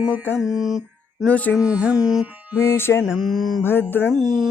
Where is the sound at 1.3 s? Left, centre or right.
Left.